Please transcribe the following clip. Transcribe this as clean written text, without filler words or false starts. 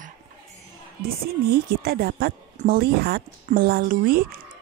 Di sini kita dapat melihat melalui